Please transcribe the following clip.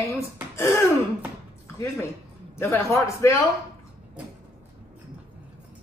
Names, excuse me, that's like hard to spell.